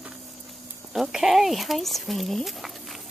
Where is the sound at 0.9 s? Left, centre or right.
Centre.